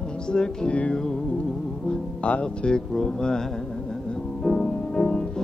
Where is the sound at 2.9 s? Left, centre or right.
Centre.